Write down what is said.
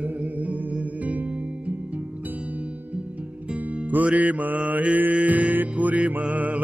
Curimã e Curimã.